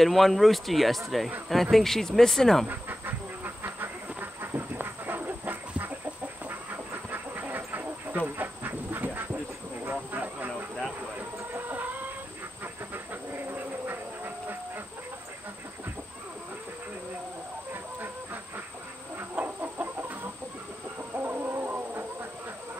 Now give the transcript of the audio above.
And one rooster yesterday, and I think she's missing them. So, yeah, just walk that one out that way.